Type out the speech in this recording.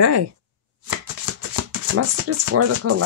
Okay. Messages for the collective.